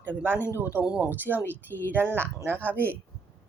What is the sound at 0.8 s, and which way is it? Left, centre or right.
Speech, centre.